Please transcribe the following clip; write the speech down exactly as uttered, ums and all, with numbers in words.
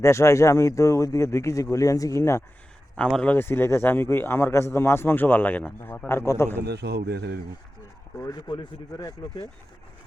দেশে এসে আমি তো ওইদিকে দুই কেজি গলি আনছি কিনা, আমার লগে সিলাইতেছে। আমি কই আমার কাছে তো মাছ মাংস ভাল লাগে না, আর কত খাবো? সহ উড়ে ছেড়ে দিব। তো ওই যে কলি চুরি করে এক লোকে।